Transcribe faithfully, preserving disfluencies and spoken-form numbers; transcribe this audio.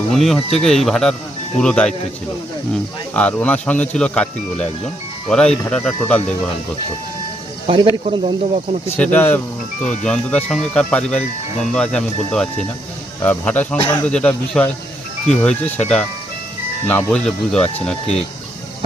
উনি হচ্ছে কি এই ভাটার পুরো দায়িত্ব ছিল, আর ওনার সঙ্গে ছিল কার্তিক বলে একজন, ওরা এই ভাটাটা টোটাল দেখভাল করতো। পারিবারিক কোনো দ্বন্দ্ব বা কোনো কিছু? সেটা তো জয়ন্তদার সঙ্গে কার পারিবারিক দ্বন্দ্ব আছে আমি বলতে পারছি না। আহ, ভাটা সংক্রান্ত যেটা বিষয় কি হয়েছে সেটা না বুঝলে বুঝতে পারছি না কে।